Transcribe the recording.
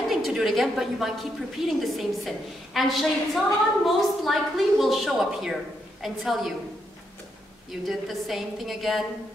To do it again, but you might keep repeating the same sin. And Shaytaan most likely will show up here and tell you, you did the same thing again.